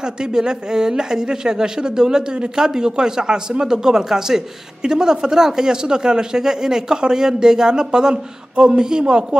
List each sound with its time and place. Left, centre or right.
0.0 s speech: right